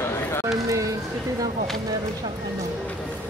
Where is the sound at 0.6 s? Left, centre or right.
Right.